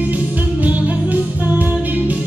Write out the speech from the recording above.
Нас заставить.